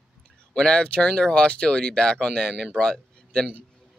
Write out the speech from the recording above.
When I have turned their hostility back on them and brought them